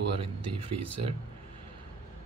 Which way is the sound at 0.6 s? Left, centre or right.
Centre.